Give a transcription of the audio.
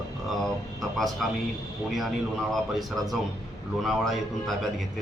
तपासकामी पुणे आणि लोणावळा परिसरात जाऊन लोणावळा येथून ताब्यात घेतले.